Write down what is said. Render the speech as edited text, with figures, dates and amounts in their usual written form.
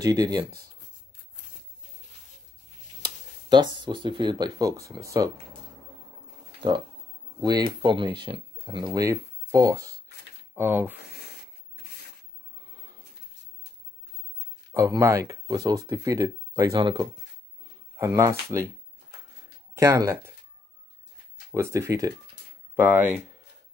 Vegetarians. Dust was defeated by Folks in the South. The wave formation and the wave force of Mag was also defeated by Zonicle. And lastly, Canlet was defeated by